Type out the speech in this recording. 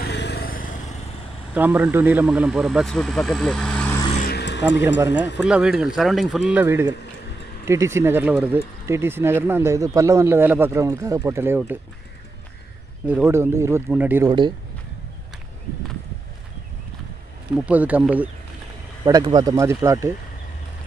Tambaram to Neelamangalam போகிற bus route பக்கத்துலேயே காமிக்கிறேன் பாருங்கள். ஃபுல்லாக வீடுகள், சரௌண்டிங் ஃபுல்லாக வீடுகள். டிடிசி நகரில் வருது. டிடிசி நகர்னால் அந்த இது பல்லவனில் வேலை பார்க்குறவங்களுக்காக போட்ட லேஅவுட்டு. இது ரோடு வந்து 23 அடி ரோடு, 30க்கு 50 வடக்கு பார்த்த மாதிரி பிளாட்டு.